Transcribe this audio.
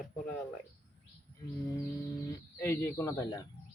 পরে লাই। এই যে কোনা তাইলাম।